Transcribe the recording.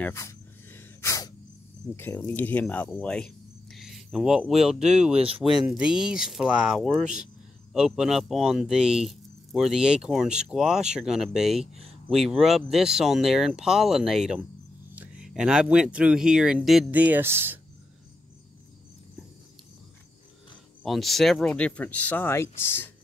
Okay, let me get him out of the way. And what we'll do is when these flowers open up on the where the acorn squash are going to be, we rub this on there and pollinate them. And I went through here and did this on several different sites.